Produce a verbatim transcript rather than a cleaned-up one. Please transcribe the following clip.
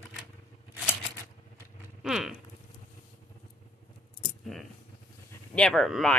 Hmm. Hmm. Never mind.